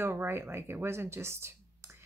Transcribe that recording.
right, like it wasn't just.